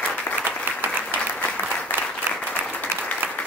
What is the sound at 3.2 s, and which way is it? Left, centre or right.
Applause, right.